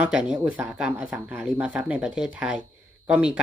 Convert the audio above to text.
นอกจากนี้อุตสาหกรรมอสังหาริมทรัพย์ในประเทศไทยก็มี